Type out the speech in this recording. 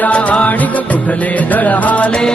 आणिक कुठले दळहाले.